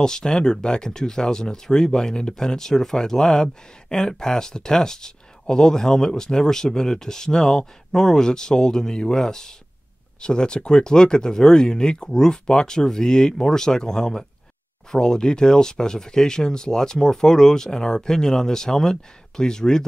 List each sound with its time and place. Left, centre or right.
0.0 s speech: centre